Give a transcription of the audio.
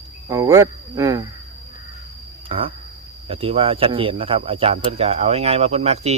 เอาเวิร์ด อ่ะก็ถือว่าชัดเจนนะครับ อาจารย์เพิ่นก็เอาง่ายๆว่าเพิ่นมัก